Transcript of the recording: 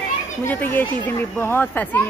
मुझे तो ये चीज़ें भी बहुत फैसिनेट।